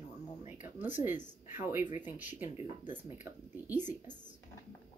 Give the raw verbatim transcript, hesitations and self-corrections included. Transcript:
Normal makeup. This is how Avery thinks she can do this makeup the easiest.